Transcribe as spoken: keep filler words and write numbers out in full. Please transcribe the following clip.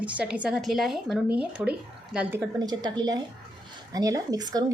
मिरचीचा ठेचा घातलेला आहे, म्हणून मी हे थोडी लाल तिखट पण याच्यात टाकलेलं आहे आणि याला मिक्स करून.